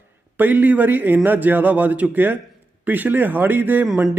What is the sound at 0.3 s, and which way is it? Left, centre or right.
A man's voice, right.